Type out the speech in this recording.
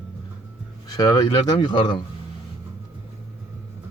Şelale ileride mi yukarıda mı?